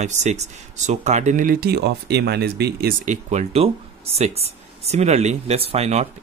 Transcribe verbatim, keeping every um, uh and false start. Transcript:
Six. So cardinality of A minus B is equal to six. Similarly, let's find out.